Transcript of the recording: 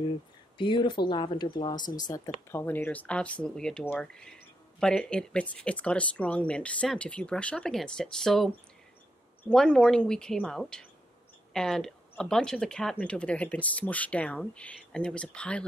Beautiful lavender blossoms that the pollinators absolutely adore. But it's got a strong mint scent if you brush up against it. So one morning we came out and a bunch of the catmint over there had been smushed down, and there was a pile